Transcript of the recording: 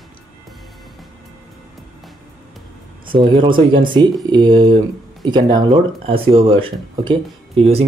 So here also you can see you can download as your version. Okay, if you're using